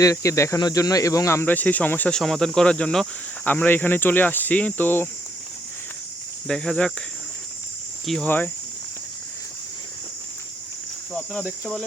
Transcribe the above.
দেখানোর জন্য এবং আমরা সেই সমস্যার সমাধান করার জন্য আমরা এখানে চলে আসছি। তো দেখা যাক কি হয়। তো আপনারা দেখতে পেলেন।